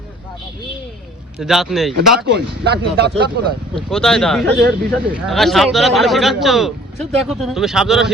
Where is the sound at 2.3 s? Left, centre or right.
Right.